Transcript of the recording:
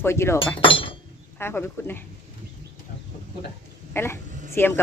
พอจิโร่ไป พาข่อยไปขุดหน่อย ขุดอ่ะ ไปเลยเสียมกับ